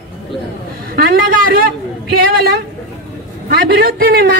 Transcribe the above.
అన్నగారు కేవలం అభివృద్ధిని.